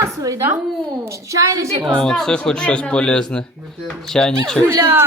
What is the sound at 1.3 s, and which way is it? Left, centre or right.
Speech, right.